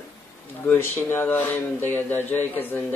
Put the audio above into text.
گوشی نداریم دیگه. در جایی که زندگی.